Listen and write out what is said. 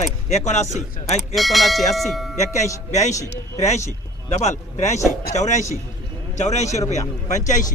79, 79, 80, 81, 82, 83, double 83, 84, 84 रुपया, 85.